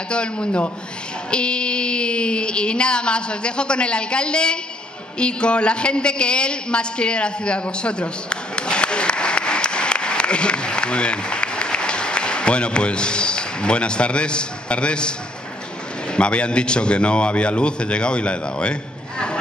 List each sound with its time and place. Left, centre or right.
0.1 s a man's voice: left